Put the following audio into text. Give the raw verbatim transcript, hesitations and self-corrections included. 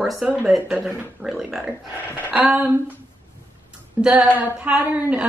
Torso, but that doesn't really matter. Um, the pattern.